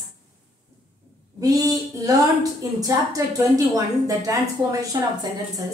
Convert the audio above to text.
We learned in chapter 21 the transformation of sentences.